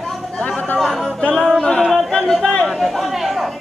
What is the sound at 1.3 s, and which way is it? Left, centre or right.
Music, centre.